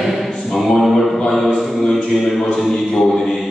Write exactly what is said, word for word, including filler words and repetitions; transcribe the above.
성모님을 통하여 생명의 주인을 모신 이 교우들이.